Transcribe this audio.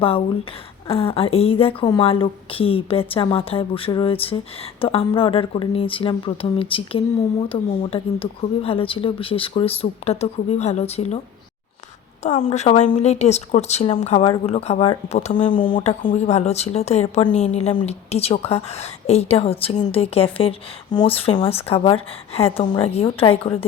বাউল। আর এই দেখো মা লক্ষ্মী পেঁচা মাথায় বসে রয়েছে। তো আমরা অর্ডার করে নিয়েছিলাম প্রথমে চিকেন মোমো। তো মোমোটা কিন্তু খুবই ভালো ছিল, বিশেষ করে স্যুপটা তো খুবই ভালো ছিল। তো আমরা সবাই মিলেই টেস্ট করছিলাম খাবারগুলো। খাবার প্রথমে মোমোটা খুবই ভালো ছিল। তো এরপর নিয়ে নিলাম লিট্টি চোখা। এইটা হচ্ছে কিন্তু এই ক্যাফের মোস্ট ফেমাস খাবার। হ্যাঁ, তোমরা গিয়েও ট্রাই করে।